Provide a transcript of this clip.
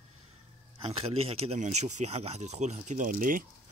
هنخليها كده ما نشوف في حاجة هتدخلها كده ولا إيه.